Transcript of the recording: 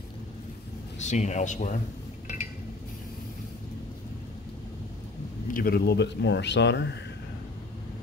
Seen elsewhere. Give it a little bit more solder.